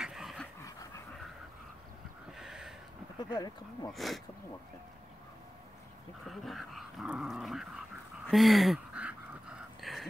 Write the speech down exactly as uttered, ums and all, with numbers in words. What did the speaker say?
Lekker moe maken, lekker moe maken. Lekker moe maken.